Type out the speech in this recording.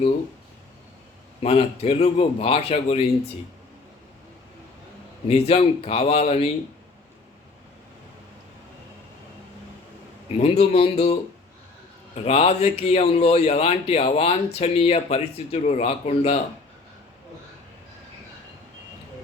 మన తెలుగు భాష గురించి నిజం కావాలని, ముందు ముందు రాజకీయంలో ఎలాంటి అవాంఛనీయ పరిస్థితులు రాకుండా.